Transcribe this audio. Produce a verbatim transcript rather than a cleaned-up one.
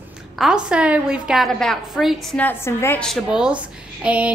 Also, we've got about fruits, nuts, and vegetables, and